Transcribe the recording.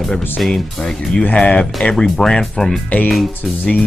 I've ever seen. Thank you. You have every brand from A to Z.